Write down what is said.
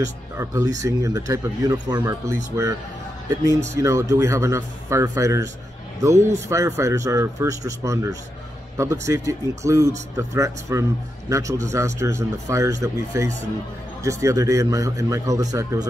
Just our policing and the type of uniform our police wear. It means, you know, do we have enough firefighters? Those firefighters are first responders. Public safety includes the threats from natural disasters and the fires that we face. And just the other day in my cul-de-sac, there was